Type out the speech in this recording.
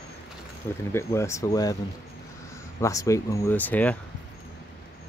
Looking a bit worse for wear than last week when we was here.